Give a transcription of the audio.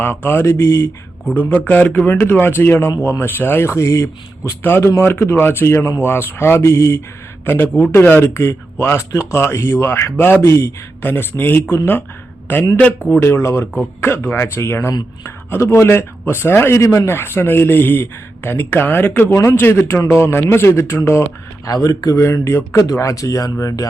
അഖാരിബിഹി, കുടുംബക്കാർക്ക് വേണ്ടി ദുആ ചെയ്യണം. വ മശായിഖിഹി, ഉസ്താദുമാർക്ക് ദുആ ചെയ്യണം. വ അസ്ഹാബിഹി, തന്റെ കൂട്ടുകാർക്ക്. വ അസ്തിഖാഇഹി വ അഹ്ബാബിഹി, തന്നെ സ്നേഹിക്കുന്ന തന്റെ കൂടെയുള്ളവർക്കൊക്കെ ദുആ ചെയ്യണം. അതുപോലെ വസാഇരി മൻ അഹ്സന ഇലൈഹി, തനിക്ക് ആരൊക്കെ ഗുണം ചെയ്തിട്ടുണ്ടോ, നന്മ ചെയ്തിട്ടുണ്ടോ അവർക്ക് വേണ്ടിയൊക്കെ ദുആ ചെയ്യാൻ വേണ്ടി.